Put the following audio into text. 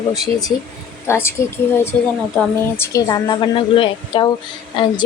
বসিয়েছি। তো আজকে কি হয়েছে জানো তো, আমি আজকে রান্নাবান্নাগুলো একটাও।